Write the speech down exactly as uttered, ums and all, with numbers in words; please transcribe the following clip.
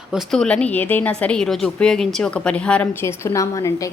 వస్తువులను ఏదైనా సరే ఈరోజు ఉపయోగించి ఒక పరిహారం చేస్తున్నాము అని అంటే.